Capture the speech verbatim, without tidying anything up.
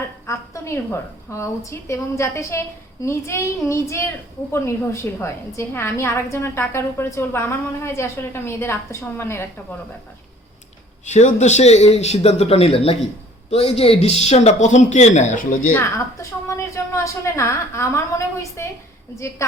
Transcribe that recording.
আত্মনির্ভর হওয়া উচিত এবং যাতে সে নিজেই নিজের উপর নির্ভরশীল হয় যে হ্যাঁ, আমি আরেকজনের টাকার উপরে চলবো। আমার মনে হয় যে আসলে এটা মেয়েদের আত্মসম্মানের একটা বড় ব্যাপার। সে উদ্দেশ্যে এই সিদ্ধান্তটা নিলেন নাকি? তো এই যে এই ডিসিশনটা প্রথম কে নেয় আসলে যে? না, আত্মসম্মানের জন্য আসলে না, আমার মনে হয়েছে যে।